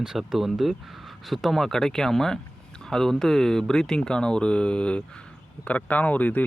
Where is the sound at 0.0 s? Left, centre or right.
Centre.